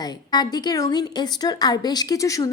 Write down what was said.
চারদিকে রঙিন স্টল আর বেশ কিছু সুন্দর।